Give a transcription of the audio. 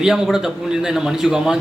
தெரியாமல் கூட தப்பு பண்ணியிருந்தா என்ன மன்னிச்சுக்கோமா.